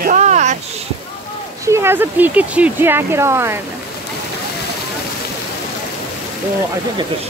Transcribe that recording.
Gosh, she has a Pikachu jacket on. Well, I think it's a